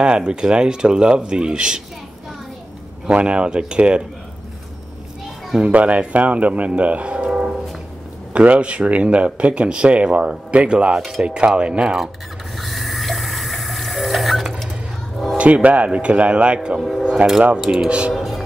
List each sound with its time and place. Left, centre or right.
0.0 s speech: centre
3.1 s speech: right
5.6 s speech: right
12.5 s water: centre
15.3 s speech: right
17.2 s speech: right
17.6 s speech: centre
18.1 s music: centre